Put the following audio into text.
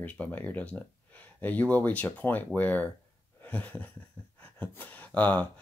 By my ear, doesn't it? You will reach a point where